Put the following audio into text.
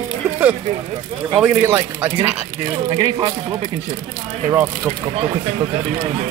You're probably gonna get like attacked, dude. I'm getting claustrophobic and shit. Hey Ross, go quickly, go quickly.